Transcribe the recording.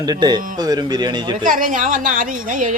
കണ്ടിട്ട് ഇപ്പൊ വരും ബിരിയാണി വെച്ചിട്ട്. അവർക്കറിയാം ഞാൻ വന്ന ആദ്യം ഞാൻ 7.